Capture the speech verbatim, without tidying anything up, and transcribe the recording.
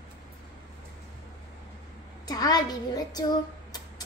تعال بيبي متو.